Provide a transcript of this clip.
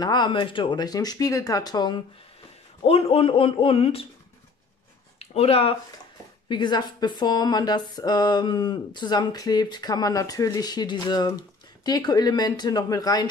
Haben möchte. Oder ich nehme Spiegelkarton und, und, und, und. Oder, wie gesagt, bevor man das zusammenklebt, kann man natürlich hier diese Deko-Elemente noch mit rein.